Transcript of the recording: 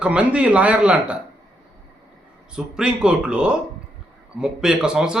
మంది లాయర్లు అంట సుప్రీంకోర్టులో 31 సంవత్సరాలు.